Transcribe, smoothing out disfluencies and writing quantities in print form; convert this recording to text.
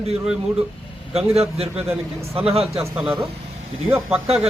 23 గంగజాతర జరిపేదానికి సన్నాహాలు చేస్తున్నారు. ఇది ఇంకా పక్కాగా.